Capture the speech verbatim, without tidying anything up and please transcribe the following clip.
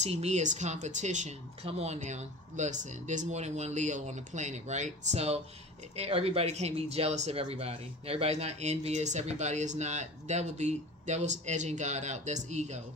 See me as competition. Come on now. Listen, there's more than one Leo on the planet, right? So everybody can't be jealous of everybody. Everybody's not envious. Everybody is not, that would be, that was edging God out. That's ego.